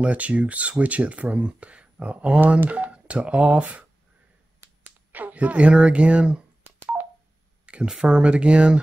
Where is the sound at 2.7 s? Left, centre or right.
Right.